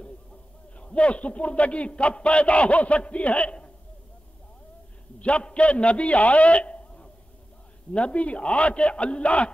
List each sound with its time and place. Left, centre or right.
0.7 s a man's voice: left
5.2 s a man's voice: left